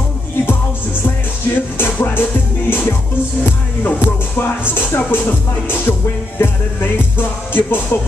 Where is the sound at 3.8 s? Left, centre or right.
Left.